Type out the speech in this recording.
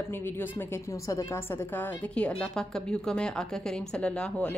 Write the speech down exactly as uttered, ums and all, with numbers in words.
अपनी वीडियोस में कहती हूँ सदका सदका। देखिए, अल्लाह पाक का भी हुक्म है, आका करीम सल्लल्लाहु।